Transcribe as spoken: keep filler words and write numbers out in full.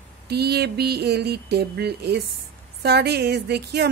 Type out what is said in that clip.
T A B L E table, S सारे S देखिए।